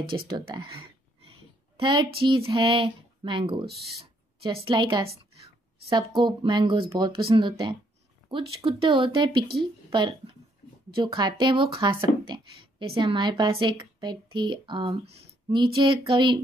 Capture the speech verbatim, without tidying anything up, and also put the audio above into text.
Digest होता है। Third चीज़ है mangoes. Just like us, सबको मैंगोज़ बहुत पसंद होते हैं। कुछ कुत्ते होते हैं पिकी, पर जो खाते हैं वो खा सकते हैं। जैसे हमारे पास एक पेट थी, नीचे कभी।